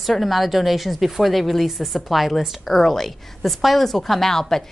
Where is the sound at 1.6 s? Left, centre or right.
Centre.